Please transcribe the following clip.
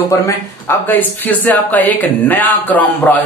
ऊपर में। अब गाइस फिर से आपका एक नया क्रोम ब्राउजर।